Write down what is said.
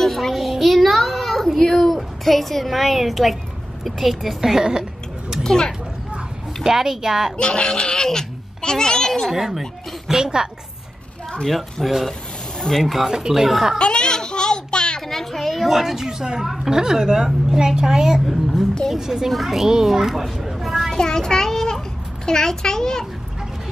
You know, you tasted mine, it's like, it tastes the same. Can I? Daddy got one. Scared me. Gamecocks. Yep, we got Gamecock flavor. And I hate that. Can I try it? What did you say? Did you say that? Can I try it? Mm-hmm. Peaches and cream. Can I try it? Can I try it?